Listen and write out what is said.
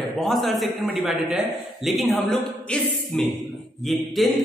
बहुत सारे सेक्टर में डिवाइडेड है, लेकिन हम लोग इसमें ये 10th।